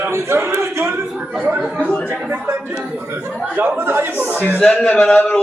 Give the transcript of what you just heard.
Sizlerle beraber.